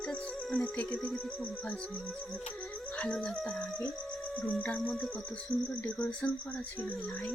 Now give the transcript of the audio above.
মানে থেকে থেকে থেকে অভ্যাস হয়ে গেছিলো, ভালো লাগতো। আর আগে রুমটার মধ্যে কত সুন্দর ডেকোরেশন করা ছিল, লাইট।